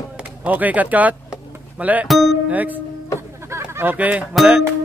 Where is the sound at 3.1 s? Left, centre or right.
Right.